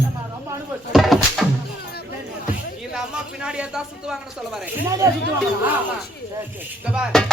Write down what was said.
ரொம்ப அனுபவிச்சு. இந்த அம்மா பின்னாடியே தான் சுத்துவாங்கன்னு சொல்ல வரேன். பின்னாடியே சுத்துவாங்களா? ஆமா. சரி சரி. இந்த பார்.